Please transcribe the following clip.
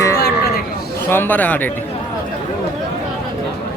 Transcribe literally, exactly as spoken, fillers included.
সোমবারে হাট এটি।